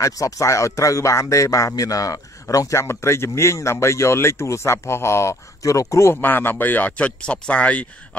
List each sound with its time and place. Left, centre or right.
0.0 s speech: left
6.2 s speech: left